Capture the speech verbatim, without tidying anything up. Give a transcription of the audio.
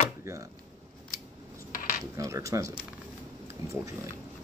Your gun. Those guns are expensive, unfortunately.